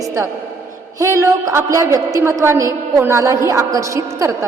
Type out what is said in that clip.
असतात. हे लोक आपल्या व्यक्तिमत्वाने कोणालाही आकर्षित करतात.